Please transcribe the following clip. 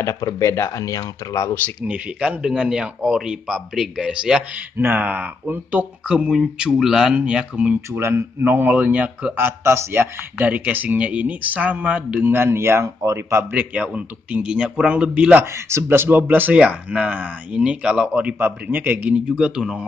Ada perbedaan yang terlalu signifikan dengan yang ori pabrik guys ya. Nah, untuk kemunculan ya, kemunculan nongolnya ke atas ya dari casingnya ini sama dengan yang ori pabrik ya. Untuk tingginya kurang lebih lah 11-12 ya. Nah, ini kalau ori pabriknya kayak gini juga tuh.